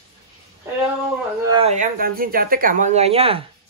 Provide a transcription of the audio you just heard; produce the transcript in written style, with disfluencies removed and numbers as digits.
Hello mọi người, em Toàn xin chào tất cả mọi người nhá.